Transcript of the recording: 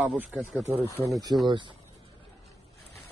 Бабушка, с которой все началось.